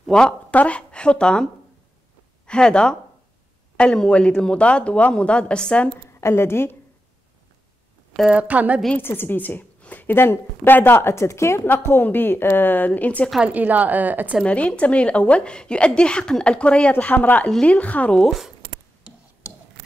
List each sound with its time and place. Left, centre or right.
0.5 s a woman's voice: left
6.2 s speech: left
8.3 s a woman's voice: right
9.0 s speech: left
9.8 s a sound: left
10.1 s speech: left
12.0 s speech: left
13.5 s a woman's voice: right
14.4 s a woman's voice: left
17.0 s speech: left